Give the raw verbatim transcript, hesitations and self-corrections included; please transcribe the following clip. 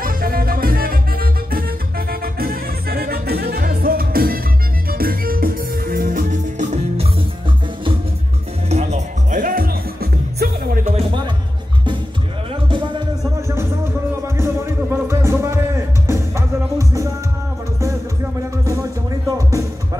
Bailando, bailando. Súbele bonito, mi compadre. Bailando, compadre, en esta noche avanzamos con los huapanguitos bonitos para ustedes, compadre. Más de la música para ustedes que nos sigan bailando esta noche bonito. Para